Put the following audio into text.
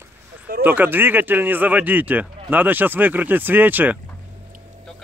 Только двигатель не заводите. Надо сейчас выкрутить свечи.